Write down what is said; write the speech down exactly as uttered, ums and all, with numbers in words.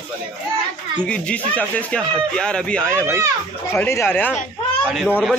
क्योंकि जिस हिसाब से इसके हथियार अभी आए हैं भाई, खड़े जा रहे हैं नॉर्मल।